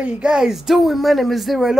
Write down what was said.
How you guys doing? My name is Leroy.